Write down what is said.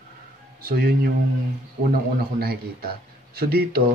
So yun yung unang-una ko nakikita. So dito,